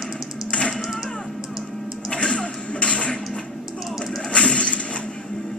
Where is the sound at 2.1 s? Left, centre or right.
Left.